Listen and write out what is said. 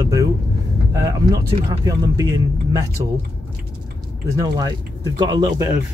The boot. I'm not too happy on them being metal. There's no like, they've got a little bit of